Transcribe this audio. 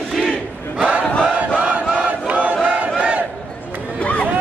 Bijî.